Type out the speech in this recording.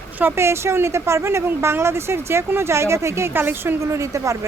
শপে এসেও নিতে পারবেন এবং বাংলাদেশের যে কোনো জায়গা থেকে এই কালেকশনগুলো নিতে পারবেন।